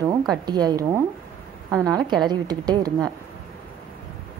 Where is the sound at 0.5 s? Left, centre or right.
Centre.